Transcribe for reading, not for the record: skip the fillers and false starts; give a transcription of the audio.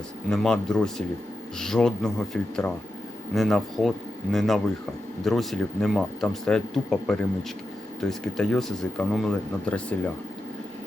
Нема дроселів, жодного фільтра. Ні на вход, ні на выход. Дроселів нема, там стоять тупо перемички. Тобто китайоси зекономили на дроселях.